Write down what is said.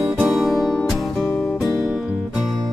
(no speech)